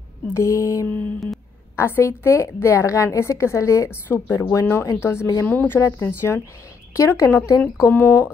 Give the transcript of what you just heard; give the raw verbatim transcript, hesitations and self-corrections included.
de aceite de argán, ese que sale súper bueno. Entonces me llamó mucho la atención. Quiero que noten cómo